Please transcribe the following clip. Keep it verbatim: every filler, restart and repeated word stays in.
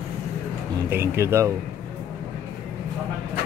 Mm, thank you daw.